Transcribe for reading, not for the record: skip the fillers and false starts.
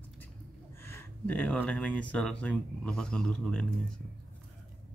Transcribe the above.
Dia oleh ning ngisor sing lepas kondur oleh ning ngisor.